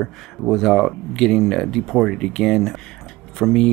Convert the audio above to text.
Without getting deported again. For me,